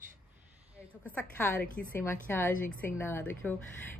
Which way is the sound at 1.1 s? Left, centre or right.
Centre.